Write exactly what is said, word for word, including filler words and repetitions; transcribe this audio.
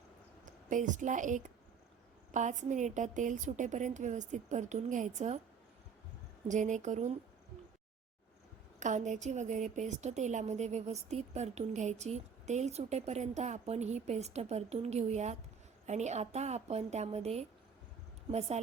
पेस्टला एक पाच मिनिटं तेल सुटेपर्यंत व्यवस्थित परतून घ्यायचं, जेणेकरून कांद्याची वगैरे पेस्ट तेलामध्ये व्यवस्थित परतून घ्यायची. तेल सुटेपर्यंत आपण ही पेस्ट परतून घेऊयात. आणि आता आपण त्यामध्ये मसाले.